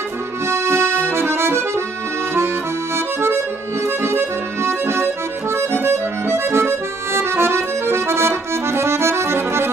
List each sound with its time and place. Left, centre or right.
0.5 s accordion: right
3.8 s accordion: right